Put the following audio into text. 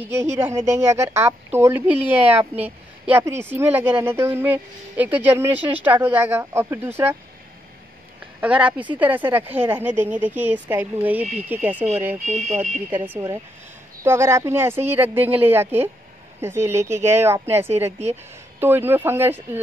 भीगे ही रहने देंगे, अगर आप तोड़ भी लिए हैं आपने या फिर इसी में लगे रहने तो इनमें एक तो जर्मिनेशन स्टार्ट हो जाएगा और फिर दूसरा अगर आप इसी तरह से रखे रहने देंगे, देखिए ये स्काई ब्लू है, ये भीगे कैसे हो रहे हैं, फूल बहुत बुरी तरह से हो रहे हैं। तो अगर आप इन्हें ऐसे ही रख देंगे ले जाके, जैसे लेके गए और आपने ऐसे ही रख दिए, तो इनमें फंगस।